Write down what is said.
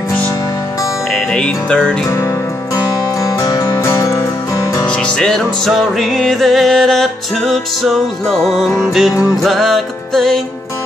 At 8:30. She said, I'm sorry that I took so long, didn't like a thing.